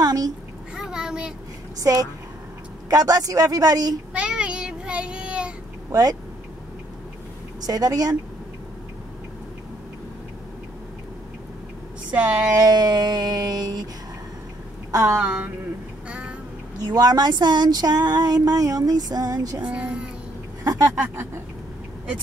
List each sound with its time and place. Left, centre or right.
0.0 s babbling: right
0.7 s child singing: centre
1.8 s speech: right
4.1 s child singing: centre
5.9 s speech: right
7.6 s speech: right
12.1 s speech: centre
12.5 s speech: right
14.9 s a woman's voice: right
15.1 s speech: centre
16.1 s quack: centre
16.9 s speech: right
19.6 s speech: centre
20.6 s speech: right